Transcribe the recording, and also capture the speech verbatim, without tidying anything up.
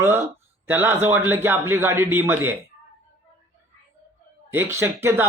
त्याला असं वाटलं की आपली गाडी डीमध्ये आहे. एक शक्यता.